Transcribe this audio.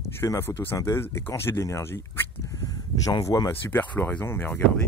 Je fais ma photosynthèse et quand j'ai de l'énergie, j'envoie ma super floraison. Mais regardez,